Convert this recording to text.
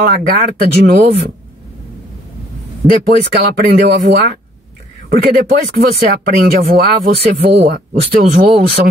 Lagarta de novo, depois que ela aprendeu a voar? Porque depois que você aprende a voar, você voa. Os teus voos são